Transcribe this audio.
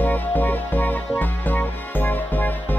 (no speech)